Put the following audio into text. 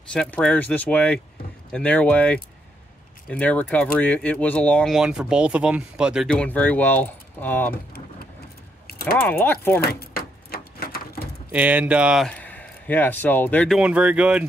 Sent prayers this way and their way in their recovery. It was a long one for both of them, but they're doing very well. Come on, lock for me. And yeah, so they're doing very good.